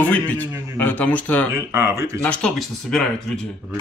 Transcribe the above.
Выпить, потому что... А, выпить? На что обычно собирают люди?